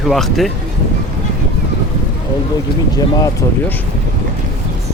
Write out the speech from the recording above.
Vakti olduğu gibi cemaat oluyor.